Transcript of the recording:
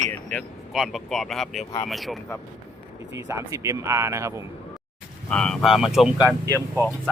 เดี๋ยวก่อนประกอบนะครับ เดี๋ยวพามาชมครับ PC 30 MR นะครับผม พามาชมการเตรียมของ